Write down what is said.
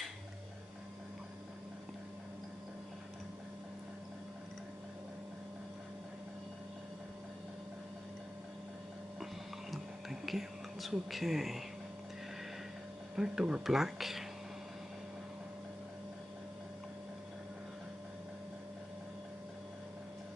Again, that's okay. Back to our black.